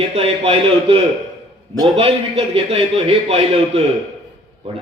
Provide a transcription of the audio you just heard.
घेता हे पाहिलं होतं, मोबाईल विकत घेता येतो हे पाहिलं होतं, पण.